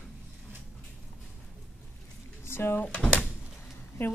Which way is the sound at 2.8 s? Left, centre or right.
Left.